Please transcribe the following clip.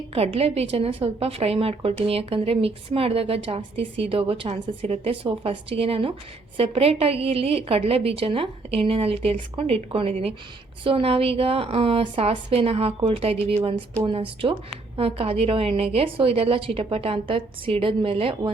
ಕಡಲೆ ಬೀಜನ ಸ್ವಲ್ಪ ಫ್ರೈ ಮಾಡ್ಕೊಳ್ತೀನಿ, ಯಾಕಂದರೆ ಮಿಕ್ಸ್ ಮಾಡಿದಾಗ ಜಾಸ್ತಿ ಸೀದೋಗೋ ಚಾನ್ಸಸ್ ಇರುತ್ತೆ. ಸೊ ಫಸ್ಟಿಗೆ ನಾನು ಸೆಪ್ರೇಟಾಗಿ ಇಲ್ಲಿ ಕಡಲೆ ಬೀಜನ ಎಣ್ಣೆಯಲ್ಲಿ ತೇಲ್ಸ್ಕೊಂಡು ಇಟ್ಕೊಂಡಿದ್ದೀನಿ. ಸೊ ನಾವೀಗ ಸಾಸಿವೆನ ಹಾಕ್ಕೊಳ್ತಾ ಇದ್ದೀವಿ 1 ಸ್ಪೂನಷ್ಟು ಕಾದಿರೋ ಎಣ್ಣೆಗೆ. ಸೊ ಇದೆಲ್ಲ ಚಿಟಪಟ ಅಂತ ಸಿಡಿದ್ಮೇಲೆ.